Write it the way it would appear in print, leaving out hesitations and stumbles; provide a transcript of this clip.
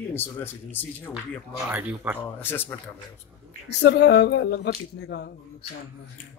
Insurance agencies है वो भी अपना असेसमेंट कर रहे हैं उसका। सर, लगभग कितने का नुकसान हुआ है?